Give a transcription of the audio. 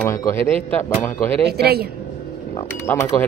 Vamos a escoger esta, vamos a escoger esta. Estrella. No, vamos a escoger.